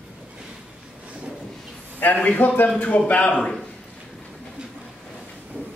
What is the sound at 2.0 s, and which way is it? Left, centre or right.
A man's voice, left.